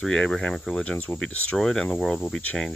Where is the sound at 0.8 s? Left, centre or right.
Left.